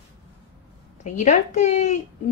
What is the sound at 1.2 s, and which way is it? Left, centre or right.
Speech, left.